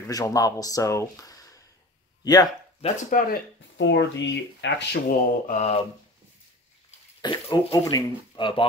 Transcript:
Visual novel. So yeah, that's about it for the actual opening box.